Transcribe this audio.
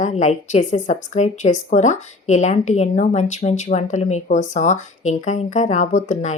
Like చేసి subscribe చేసుకోరా. ఇలాంటి ఎన్నో మంచి మంచి వంటలు మీకోసం ఇంకా ఇంకా రాబోతున్నాయి.